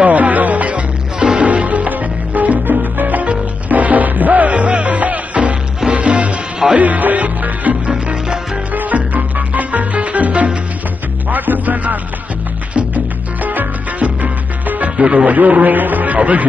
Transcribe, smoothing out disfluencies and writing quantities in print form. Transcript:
Ahí. De Nueva York a México.